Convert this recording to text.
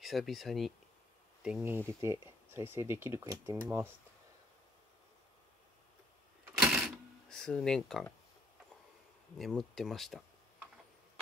久々に電源入れて再生できるかやってみます。数年間眠ってました。